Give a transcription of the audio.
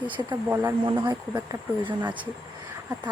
সেটা বলার মনে হয় খুব একটা প্রয়োজন আছে। আর।